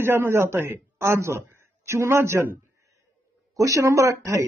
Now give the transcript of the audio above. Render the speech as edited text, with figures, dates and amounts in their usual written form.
जाना जाता है? आंसर चूना जल। Question number 28।